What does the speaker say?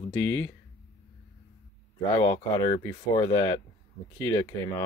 D drywall cutter before that Makita came out.